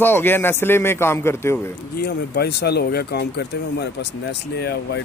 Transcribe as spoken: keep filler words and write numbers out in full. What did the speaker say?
हो गया नेस्ले में काम करते हुए? जी, हमें बाईस साल हो गया काम करते हुए। हमारे पास नेस्ले है, वाइट।